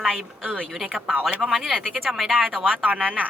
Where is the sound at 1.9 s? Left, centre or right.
Centre.